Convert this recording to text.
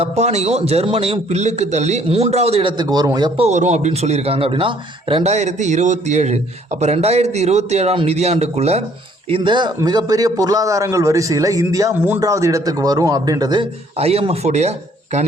ஜப்பானையும் ஜெர்மனியும் பில்லுக்கு தள்ளி மூன்றாவது இடத்துக்கு வரும். எப்போ வரும் அப்படின்னு சொல்லியிருக்காங்க அப்படின்னா 2027. அப்போ 2027ஆம் நிதியாண்டுக்குள்ளே இந்த மிகப்பெரிய பொருளாதாரங்கள் வரிசையில் இந்தியா மூன்றாவது இடத்துக்கு வரும் அப்படின்றது IMF உடைய.